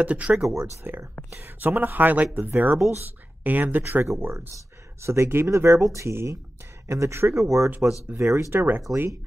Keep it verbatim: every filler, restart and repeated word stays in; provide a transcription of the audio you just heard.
The trigger words there. So I'm gonna highlight the variables and the trigger words. So they gave me the variable t, and the trigger words was varies directly.